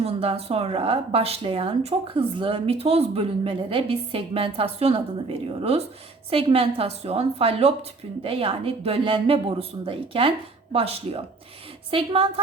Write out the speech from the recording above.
Bundan sonra başlayan çok hızlı mitoz bölünmelere biz segmentasyon adını veriyoruz. Segmentasyon fallop tüpünde yani döllenme borusunda iken başlıyor. Segmentasyon.